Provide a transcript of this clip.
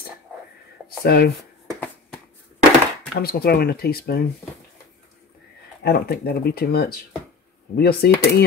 So I'm just going to throw in a teaspoon. I don't think that'll be too much. We'll see at the end.